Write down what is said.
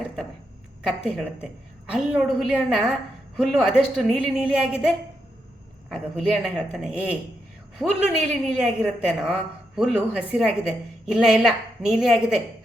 ಇರ್ತವೆ. ಕತ್ತೆ ಹೇಳುತ್ತೆ, ಅಲ್ಲಿ ನೋಡು ಹುಲಿ ಅಣ್ಣ, ಹುಲ್ಲು ಅದೆಷ್ಟು ನೀಲಿ ನೀಲಿ ಆಗಿದೆ. ಆಗ ಹುಲಿ ಅಣ್ಣ ಹೇಳ್ತಾನೆ, ಏ ಹುಲ್ಲು ನೀಲಿ ನೀಲಿ ಆಗಿರುತ್ತೇನೋ, ಹುಲ್ಲು ಹಸಿರಾಗಿದೆ. ಇಲ್ಲ ಇಲ್ಲ, ನೀಲಿ ಆಗಿದೆ.